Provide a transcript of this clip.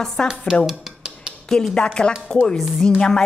Açafrão, que ele dá aquela corzinha.